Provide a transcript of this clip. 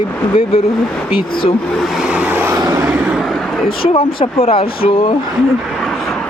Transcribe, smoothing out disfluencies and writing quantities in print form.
Виберу піцу. Що вам ще пораджу?